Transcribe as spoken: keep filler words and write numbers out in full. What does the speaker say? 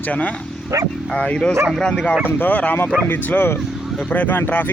వచ్చాను. ఆ, ఈరోజు సంక్రాంతి కావడంతో రామాపురం బీచ్లో విపరీతమైన ట్రాఫిక్.